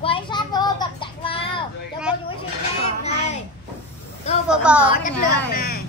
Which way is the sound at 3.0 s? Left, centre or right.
Centre.